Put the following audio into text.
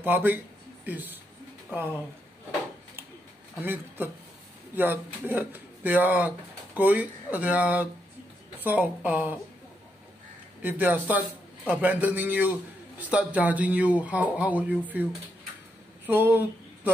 Public is, I mean, they are going, they are sort of, if they are start abandoning you, start judging you, how would you feel? So.